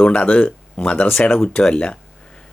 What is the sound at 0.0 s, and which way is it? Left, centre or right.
Speech, left.